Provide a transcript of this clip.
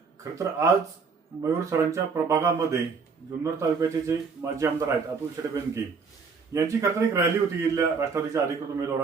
खरं तर आज मयूर सरांच्या प्रभागामध्ये जुन्नर तालुक्याचे जे माजी आमदार आहेत अतुल शेठ बेनके यांची खरं तर एक रॅली होती इथल्या राष्ट्रवादीच्या अधिकृत उमेदवार.